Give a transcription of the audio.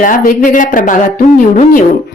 वेगवेगळ्या प्रभागातून निवडून येऊन.